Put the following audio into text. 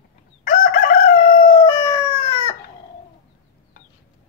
(no speech)